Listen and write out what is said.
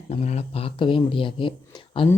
நம்மளால் பார்க்கவே முடியாது. அந்த.